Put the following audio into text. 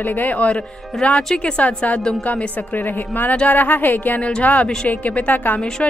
चले गए और रांची के साथ साथ दुमका में सक्रिय रहे। माना जा रहा है कि अनिल झा अभिषेक के पिता कामेश्वर